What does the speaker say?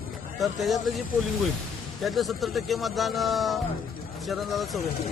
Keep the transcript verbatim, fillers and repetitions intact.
तर त्याच्यातलं जी पोलिंग होईल त्यातलं सत्तर टक्के मतदान शरणदादा चौरे.